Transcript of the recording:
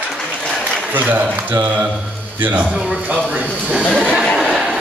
For that, you know. Still recovering.